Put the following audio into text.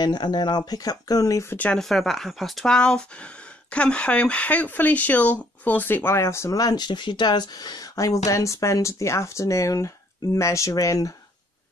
And then I'll pick up, go and leave for Jennifer about 12:30. Come home. Hopefully she'll fall asleep while I have some lunch. And if she does, I will then spend the afternoon measuring.